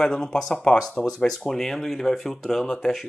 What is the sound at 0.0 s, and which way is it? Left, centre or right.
Speech, centre.